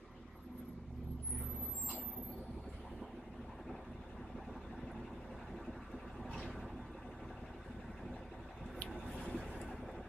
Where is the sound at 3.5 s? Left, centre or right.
Centre.